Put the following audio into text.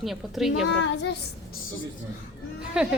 Ні, по 3 євро.